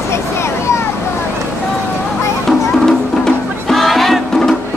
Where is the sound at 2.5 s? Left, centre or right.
Centre.